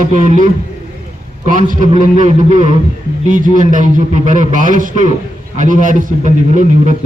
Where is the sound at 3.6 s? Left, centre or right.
Right.